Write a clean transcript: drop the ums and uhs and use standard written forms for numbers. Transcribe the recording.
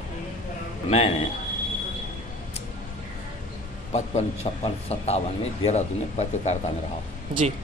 मैंने 55, 56, 57 में देहरादून में पत्रकारिता में रहा। जी।